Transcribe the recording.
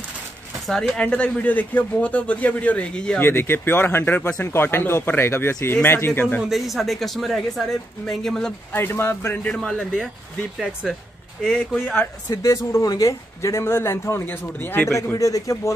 सारी एंड तक वीडियो देखियो, बहुत बढ़िया वीडियो रहेगी जी। ये देखिए प्योर 100% कॉटन के ऊपर रहेगा भैया, मैचिंग के अंदर। होंगे जी साडे कस्टमर हैगे सारे महंगे, मतलब आइटमां ब्रांडेड माल लेंदे आ दीप टैक्स। ये कोई सीधे सूट होणगे जेह्ड़े मतलब लेंथ होणगे सूट दी। एंड तक वीडियो देखियो, बहुत।